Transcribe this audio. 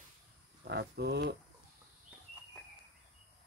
Satu.